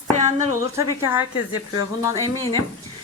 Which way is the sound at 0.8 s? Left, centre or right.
Centre.